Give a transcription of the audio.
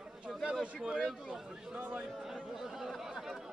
Ce dă și curentul.